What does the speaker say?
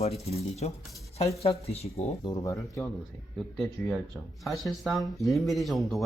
발이 들리죠? 살짝 드시고 노루발을 껴 놓으세요. 요때 주의할 점, 사실상 1mm 정도가